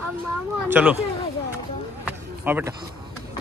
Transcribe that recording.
चलो हाँ बेटा।